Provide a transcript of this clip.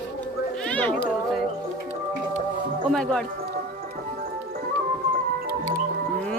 मी बघितलं होतं. ओ my God.